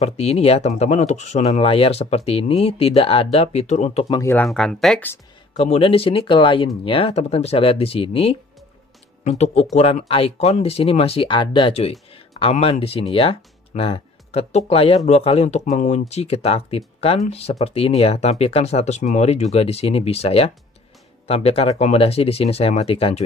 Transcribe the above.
Seperti ini ya teman-teman, untuk susunan layar seperti ini, tidak ada fitur untuk menghilangkan teks. Kemudian di sini ke lainnya, teman-teman bisa lihat di sini untuk ukuran icon di sini masih ada cuy. Aman di sini ya. Nah, ketuk layar dua kali untuk mengunci, kita aktifkan seperti ini ya. Tampilkan status memori juga di sini bisa ya. Tampilkan rekomendasi di sini saya matikan cuy.